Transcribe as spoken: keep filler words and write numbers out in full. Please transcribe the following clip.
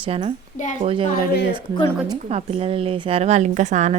వచ్చాను పూజ రెడీ చేసుకుందామని. మా పిల్లలు లేసారు, వాళ్ళు ఇంకా స్నానం.